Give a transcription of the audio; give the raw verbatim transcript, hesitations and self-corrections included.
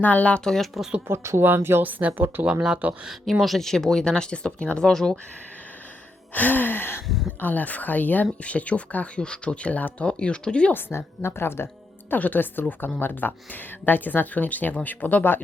Na lato ja już po prostu poczułam wiosnę, poczułam lato, mimo że dzisiaj było jedenaście stopni na dworzu. Ale w H i M i w sieciówkach już czuć lato i już czuć wiosnę, naprawdę. Także to jest stylówka numer dwa. Dajcie znać koniecznie, jak Wam się podoba.